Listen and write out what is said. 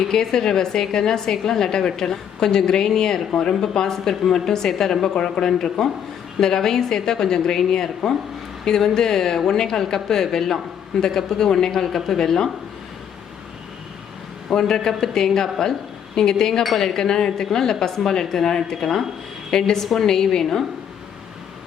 கேசரி ரவை சேர்க்கறதுனா சேர்க்கலாம், இல்லாட்டா விட்டுறலாம். கொஞ்சம் கிரெயினியாக இருக்கும். ரொம்ப பாசிப்பருப்பு மட்டும் சேர்த்தா ரொம்ப குழ குழன்னு இருக்கும். இந்த ரவையும் சேர்த்தா கொஞ்சம் கிரெயினியாக இருக்கும். இது வந்து 1.25 கப்பு வெல்லம். இந்த கப்புக்கு 1.25 கப்பு வெல்லம், 1.5 கப்பு தேங்காய் பால். நீங்கள் தேங்காய் பால் எடுக்கிறதுனாலும் எடுத்துக்கலாம், இல்லை பசும்பால் எடுக்கிறதுனாலும் எடுத்துக்கலாம். 2 ஸ்பூன் நெய் வேணும்.